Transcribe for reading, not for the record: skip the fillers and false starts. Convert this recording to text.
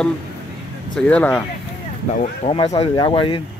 Seguida la toma esa de agua ahí.